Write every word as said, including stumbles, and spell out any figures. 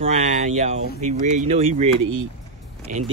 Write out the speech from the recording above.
Crying, y'all. He ready, you know he ready to eat. And